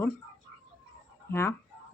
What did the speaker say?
Ya.